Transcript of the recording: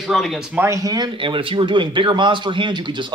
Out against my hand, and if you were doing bigger monster hands, you could just